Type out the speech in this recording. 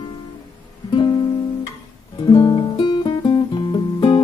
(no speech)